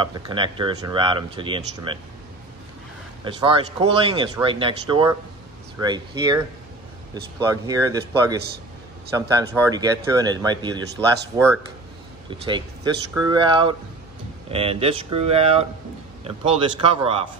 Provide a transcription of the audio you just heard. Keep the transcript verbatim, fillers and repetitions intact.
Up the connectors and route them to the instrument. As far as cooling, it's right next door. It's right here. This plug here. This plug is sometimes hard to get to, and it might be just less work to take this screw out and this screw out and pull this cover off.